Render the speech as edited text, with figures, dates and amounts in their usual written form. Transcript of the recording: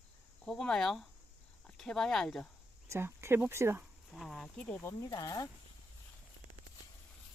고구마요. 캐봐야 알죠. 자, 캐봅시다. 자, 기대해 봅니다.